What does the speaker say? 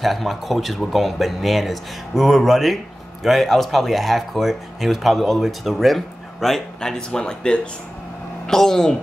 Pass. My coaches were going bananas. We were running, right? I was probably at half court, and he was probably all the way to the rim, right? And I just went like this. Boom!